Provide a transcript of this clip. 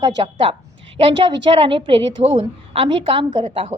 जगताप यांच्या विचाराने प्रेरित होऊन आम्ही काम करत आहोत.